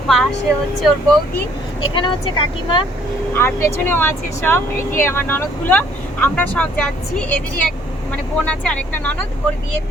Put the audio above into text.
পাশে হচ্ছে ওর বৌদি, এখানে হচ্ছে কাকিমা, আর পেছনেও আছে সব এই যে আমার ননদগুলো। আমরা সব যাচ্ছি, এদেরই এক মানে বোন আছে, আরেকটা ননদ, ওর বিয়েতে।